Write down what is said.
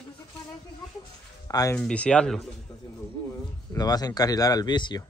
A enviciarlo. Lo vas a encarrilar al vicio.